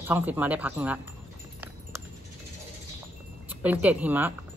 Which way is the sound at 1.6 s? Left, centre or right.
Centre.